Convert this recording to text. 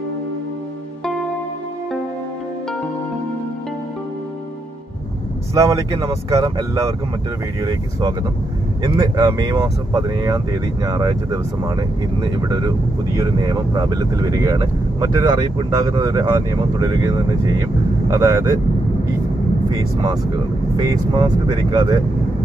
അസ്സലാമു അലൈക്കും, നമസ്കാരം എല്ലാവർക്കും മറ്റൊരു വീഡിയോയിലേക്ക് സ്വാഗതം. ഇന്ന് മെയ് മാസം 17-ാം തീയതി ഞായറാഴ്ച ദിവസമാണ്. ഇന്ന് ഇവിടെ ഒരു പുതിയൊരു നിയമം പ്രാബല്യത്തിൽ വരികയാണ്. മറ്റൊരു അറിയിപ്പ് ഉണ്ടാകുന്നതുവരെ ആ നിയമം തുടരുക തന്നെ ചെയ്യും. അതായത് ഈ ഫേസ് മാസ്ക് ധരിക്കാതെ